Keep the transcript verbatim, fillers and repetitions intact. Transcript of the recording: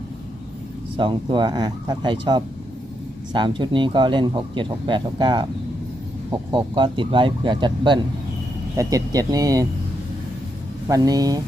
สองตัวอ่ะถ้าใครชอบ สามชุดนี้ก็เล่นหกเจ็ดหกแปดหกเก้า หกหกก็ติดไว้เผื่อจัดเบิ้ล แต่เจ็ดเจ็ดนี่ วันนี้